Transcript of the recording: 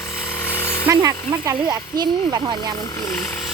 มันหักมันก็เลือกกินบัดหอนยามมันกิน